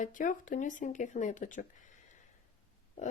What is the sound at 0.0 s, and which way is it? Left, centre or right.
Speech, left.